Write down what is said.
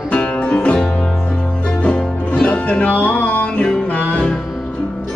Nothing on your mind.